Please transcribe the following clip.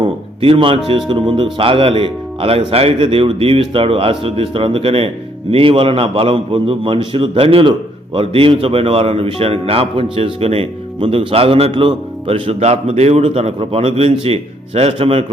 తీర్మానం చేసుకుని ముందుకు సాగాలి. అలాగే సాగితే దేవుడు దీవిస్తాడు, ఆశీర్వదిస్తాడు. అందుకనే నీ వలన బలం పొందు మనుషులు ధన్యులు, వారు దీవించబడిన వారు అన్న విషయాన్ని జ్ఞాపకం చేసుకుని ముందుకు సాగునట్లు పరిశుద్ధాత్మ దేవుడు తన కృప అనుగ్రహించి శ్రేష్టమైన.